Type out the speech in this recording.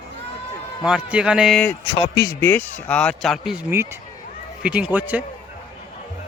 মারুতি এখানে 6 piece base আর 4 piece meet fitting করছে।